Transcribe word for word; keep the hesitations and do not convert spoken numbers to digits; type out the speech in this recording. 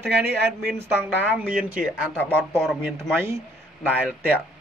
ថ្ងៃនេះ Admin ស្តង់ដាមានជាអត្ថបទព័ត៌មានថ្មីដែលតាក់